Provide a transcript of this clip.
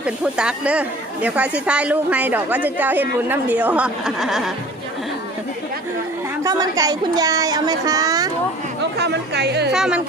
เป็นผู้ตักเด้อเดี๋ยวคอยสิถ่ายรูปให้ดอกว่าเจ้าเฮ็ดบุญน้ำเดียว ข้าวมันไก่คุณยายเอาไหมคะ เอาข้าวมันไก่เออ ข้าวมัน